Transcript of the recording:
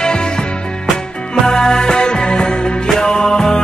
Mine and yours.